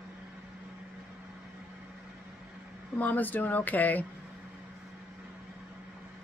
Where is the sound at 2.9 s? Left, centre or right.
Left.